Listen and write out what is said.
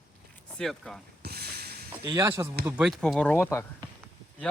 Сетка. І я зараз буду бити по воротах.